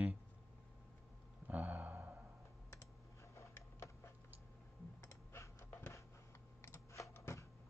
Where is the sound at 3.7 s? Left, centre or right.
Left.